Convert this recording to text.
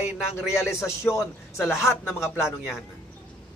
Ng realisasyon sa lahat ng mga planong yan.